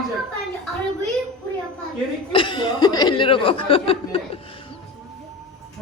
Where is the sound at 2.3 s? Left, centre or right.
Centre.